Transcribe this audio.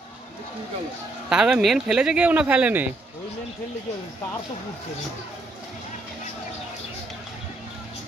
তারপরে মেন ফেলেছে কেউ না ফেলেনি? ওই মেন ফেললে কি হবে, তার তো পুড়ছে।